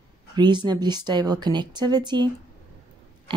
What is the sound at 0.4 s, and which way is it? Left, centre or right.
A woman's voice, centre.